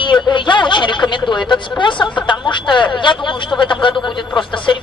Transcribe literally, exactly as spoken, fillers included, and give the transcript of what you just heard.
И я очень рекомендую этот способ, потому что я думаю, что в этом году будет просто.